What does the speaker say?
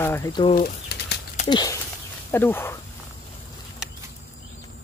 Itu, ih, aduh.